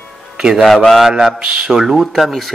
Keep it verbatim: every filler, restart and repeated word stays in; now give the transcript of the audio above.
Quedaba a la absoluta misericordia.